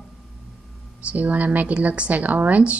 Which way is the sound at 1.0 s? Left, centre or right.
Right.